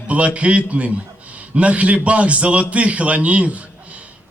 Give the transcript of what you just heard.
Блакитним на хлібах золотих ланів.